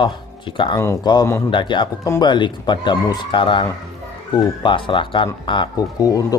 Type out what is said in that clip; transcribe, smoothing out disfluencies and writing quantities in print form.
Jika engkau menghendaki aku kembali kepadamu sekarang, kupasrahkan akuku untuk